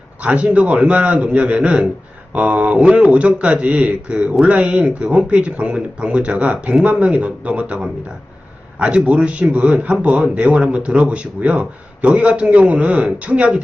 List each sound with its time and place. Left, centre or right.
0.2 s speech: right